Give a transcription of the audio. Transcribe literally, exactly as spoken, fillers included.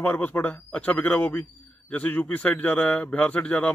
हमारे पास पड़ा है, अच्छा बिक रहा है वो भी, जैसे U P side जा रहा है, बिहार साइड जा रहा है।